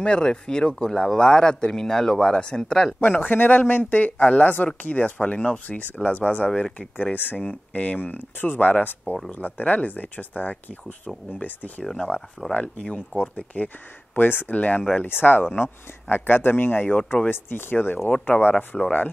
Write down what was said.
Me refiero con la vara terminal o vara central. Bueno, generalmente a las orquídeas Phalaenopsis las vas a ver que crecen sus varas por los laterales. De hecho, está aquí justo un vestigio de una vara floral y un corte que pues le han realizado, ¿no? Acá también hay otro vestigio de otra vara floral.